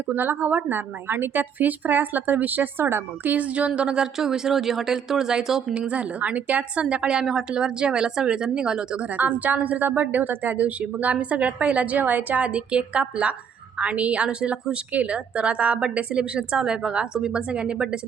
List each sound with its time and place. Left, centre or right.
0.1 s a woman's voice: right
3.3 s a woman's voice: right; by 5.7 s centre
5.7 s a woman's voice: right
9.0 s a woman's voice: right
12.5 s a woman's voice: right